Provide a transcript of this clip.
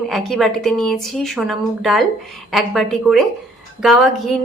একই বাটিতে নিয়েছি সোনামুগ ডাল এক বাটি করে, গাওয়া ঘি।